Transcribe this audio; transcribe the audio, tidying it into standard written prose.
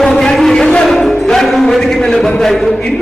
ಎಲ್ಲರೂ ಗಾಯಕರು ವೇದಿಕೆ ಮೇಲೆ ಬಂದಾಯ್ತು. ಇನ್ನು.